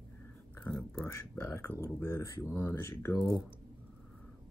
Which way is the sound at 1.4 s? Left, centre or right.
Left.